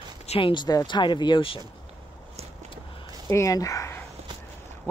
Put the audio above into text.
Change the tide of the ocean. And